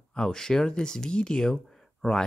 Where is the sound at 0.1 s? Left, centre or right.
Centre.